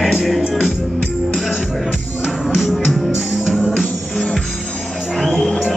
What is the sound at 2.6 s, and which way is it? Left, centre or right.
Music, centre.